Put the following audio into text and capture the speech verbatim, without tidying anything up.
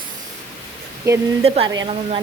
എന്ത് പറയണമെന്നൊന്നും.